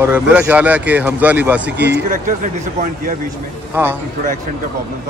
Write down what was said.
और मेरा ख्याल है कि हमज़ा अली अब्बासी की करेक्टर्स ने डिसअपॉइंट किया बीच में। हाँ, थोड़ा एक्सेंट का प्रॉब्लम था।